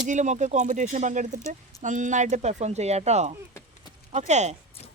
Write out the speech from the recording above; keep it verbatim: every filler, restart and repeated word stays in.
ജിയിലുമൊക്കെ competition പങ്കെടുത്തിട്ട് നന്നായിട്ട് perform ചെയ്യാം കേട്ടോ. ഓക്കെ.